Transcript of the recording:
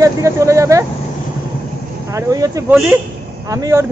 দিকে চলে যাবে। আর ওই হচ্ছে গলি, আমি ওর।